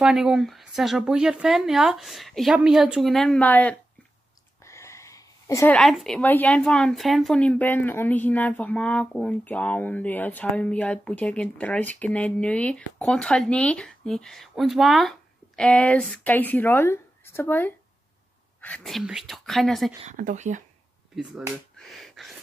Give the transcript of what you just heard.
Vereinigung Sascha Burchert-Fan, ja. Ich habe mich halt so genannt, weil es halt einfach, weil ich einfach ein Fan von ihm bin und ich ihn einfach mag und ja, und jetzt habe ich mich halt Burchert 30 genannt, nö, kommt halt nee. Und zwar, Sky Roll ist dabei. Ach, den möchte doch keiner sehen. Ah, doch, hier. Peace, Leute.